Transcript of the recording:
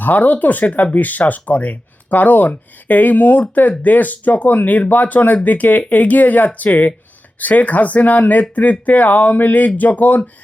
ভারতও সেটা বিশ্বাস করে। কারণ এই মুহূর্তে দেশ যখন নির্বাচনের দিকে এগিয়ে যাচ্ছে, শেখ হাসিনার নেতৃত্বে আওয়ামী লীগ যখন